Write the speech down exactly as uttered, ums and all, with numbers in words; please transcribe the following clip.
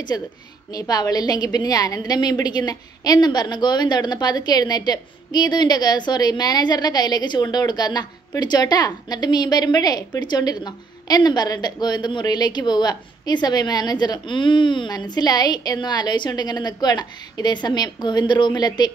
പിടിച്ചത്. ഇനിയിപ്പോൾ അവളില്ലെങ്കിൽ പിന്നെ ഞാനെന്തിനാ മീൻ പിടിക്കുന്നത് എന്നും പറഞ്ഞ് ഗോവിന്ദ് അവിടുന്ന് പതുക്കെ എഴുന്നേറ്റ് ഗീതുവിന്റെ സോറി മാനേജറുടെ കയ്യിലേക്ക് ചൂണ്ട കൊടുക്കുക. എന്നാ പിടിച്ചോട്ടാ, എന്നിട്ട് മീൻ വരുമ്പോഴേ പിടിച്ചോണ്ടിരുന്നോ എന്നും പറഞ്ഞിട്ട് ഗോവിന്ദ് മുറിയിലേക്ക് പോവുക. ഈ സമയം മാനേജർ മനസ്സിലായി എന്നും ആലോചിച്ചുകൊണ്ട് ഇങ്ങനെ നിൽക്കുവാണ്. ഇതേ സമയം ഗോവിന്ദ് റൂമിലെത്തി.